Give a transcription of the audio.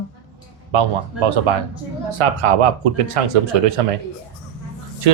เบาหัวเบาสบาย ทราบข่าวว่าคุณเป็นช่างเสริมสวยด้วยใช่ไหม